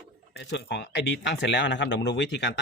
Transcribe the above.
ในส่วนของ ID ตั้งเสร็จแล้วนะครับเดี๋ยวมาดูวิธีการตั้ง